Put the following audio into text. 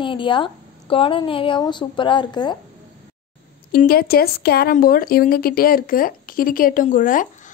Area, garden ஏரியாவும் சூப்பராக இருக்குது. இங்கே chess, carrom board இவங்கக்கிட்டே இருக்குது, கிரிக்கெட்டும் கூட.